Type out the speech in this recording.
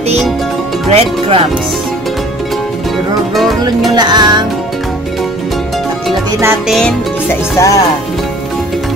Ating breadcrumbs. I-roll nyo lang at ilagay natin isa-isa.